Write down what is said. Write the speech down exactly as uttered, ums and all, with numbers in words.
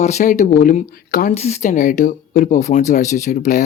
വർഷമായിട്ട് പോലും കൺസിസ്റ്റൻ്റ് ആയിട്ട് ഒരു പെർഫോമൻസ് കാഴ്ചവെച്ച ഒരു പ്ലെയർ.